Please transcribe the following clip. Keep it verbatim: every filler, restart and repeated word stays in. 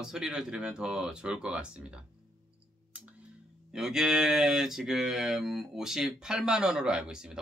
소리를 들으면 더 좋을 것 같습니다. 요게 지금 오십팔만 원으로 알고 있습니다.